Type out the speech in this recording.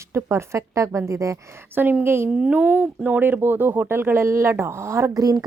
ಎಷ್ಟು ಪರ್ಫೆಕ್ಟಾಗಿ ಬಂದಿದೆ. ಸೊ ನಿಮಗೆ ಇನ್ನೂ ನೋಡಿರ್ಬೋದು, ಹೋಟೆಲ್ಗಳೆಲ್ಲ ಡಾರ್ಕ್ ಗ್ರೀನ್.